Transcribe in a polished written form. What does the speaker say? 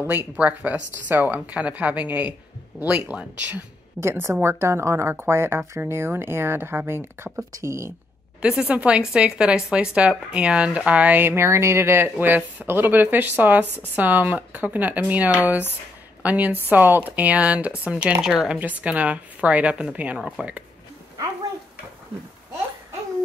Late breakfast, so I'm kind of having a late lunch. Getting some work done on our quiet afternoon and having a cup of tea. This is some flank steak that I sliced up and I marinated it with a little bit of fish sauce, some coconut aminos, onion salt, and some ginger. I'm just gonna fry it up in the pan real quick. I want this and